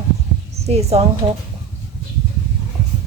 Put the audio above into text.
426